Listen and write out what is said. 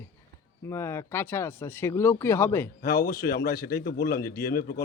কাঁচা রাস্তা, সেগুলোও কি হবে? হ্যাঁ, অবশ্যই, আমরা সেটাই তো বললাম যে ডিএমএ প্রকল্প।